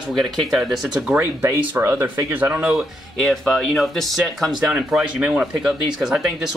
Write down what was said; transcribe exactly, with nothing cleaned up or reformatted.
Will get a kick out of this. It's a great base for other figures. I don't know if, uh, you know, if this set comes down in price, you may want to pick up these because I think this